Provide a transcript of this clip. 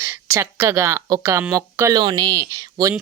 చక్కగా ఒక మొక్కలోనే.